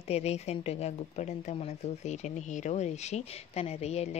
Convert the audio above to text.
అయితే రీసెంట్గా గుప్పెడంత మనసు సీరియల్ హీరో రిషి తన రియల్.